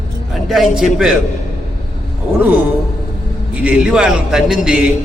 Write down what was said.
అంటే ఆయన చెప్పారు, అవును ఇది వెళ్ళి వాళ్ళని తన్నింది.